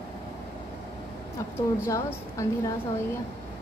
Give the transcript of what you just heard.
अब तो उठ जाओ, अंधेरा सा हो गया।